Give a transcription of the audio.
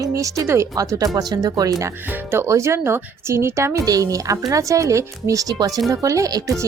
মিষ্টি দই অতটা পছন্দ করি না, তো ওই জন্য চিনিটা আমি দেইনি। আপনারা চাইলে মিষ্টি পছন্দ করলে একটু।